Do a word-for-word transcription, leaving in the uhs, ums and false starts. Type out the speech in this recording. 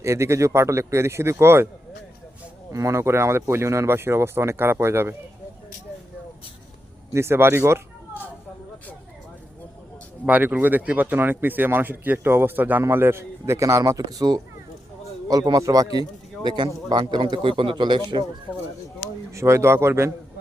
এদিকে যে পাটল একটু এদিক সেদিক হয়, মনে করেন আমাদের পৈল ইউনিয়নবাসীর অবস্থা অনেক খারাপ হয়ে যাবে। নিচে বাড়িঘর, বাড়িঘরগুলো দেখতে পাচ্ছেন অনেক নিচে, মানুষের কি একটা অবস্থা জানমালের। দেখেন আর মাত্র কিছু অল্প মাত্র বাকি, দেখেন ভাঙতে ভাঙতে কই পর্যন্ত চলে এসছে। সবাই দোয়া করবেন।